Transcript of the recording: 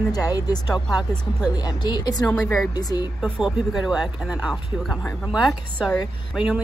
In the day, this dog park is completely empty. It's normally very busy before people go to work and then after people come home from work. So we normally